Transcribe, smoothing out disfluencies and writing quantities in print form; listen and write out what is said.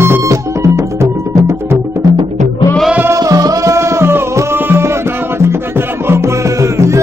Oh, na watukita mbongo.